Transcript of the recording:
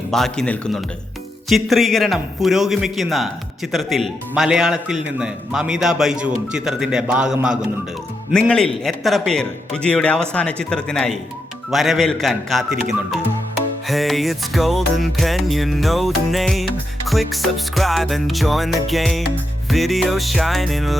ബാക്കി നിൽക്കുന്നുണ്ട്. ചിത്രീകരണം പുരോഗമിക്കുന്ന ചിത്രത്തിൽ മലയാളത്തിൽ നിന്ന് മമിത ബൈജുവും ചിത്രത്തിന്റെ ഭാഗമാകുന്നുണ്ട്. നിങ്ങളിൽ എത്ര പേർ വിജയുടെ അവസാന ചിത്രത്തിനായി വരവേൽക്കാൻ കാത്തിരിക്കുന്നുണ്ട്? Hey, it's Golden Pen, you know the name. Click subscribe and join the game. Video shining.